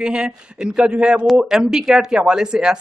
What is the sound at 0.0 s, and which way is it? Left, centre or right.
A man's voice, centre.